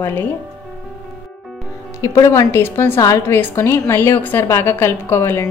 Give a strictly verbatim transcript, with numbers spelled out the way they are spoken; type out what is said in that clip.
ఇప్పుడు one tea spoon salt వేసుకుని మళ్ళీ ఒకసారి బాగా కలుపుకోవాలండి.